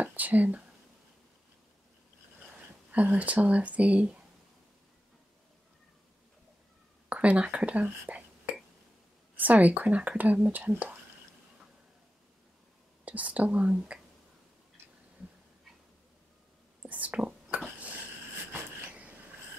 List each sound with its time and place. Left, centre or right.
0.0 s speech: right
2.9 s speech: right
7.1 s speech: right
9.4 s speech: right
13.0 s speech: right
16.8 s whispering: right
18.5 s a sound: right